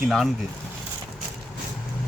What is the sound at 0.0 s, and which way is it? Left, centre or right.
Speech, centre.